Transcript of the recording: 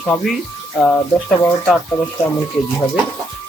সবই 10টা 12টা 8টা 10টা এমন কেজি হবে।